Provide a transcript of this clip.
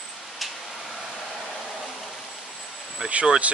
Make sure it's